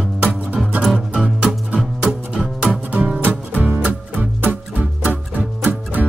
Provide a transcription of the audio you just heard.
(no speech)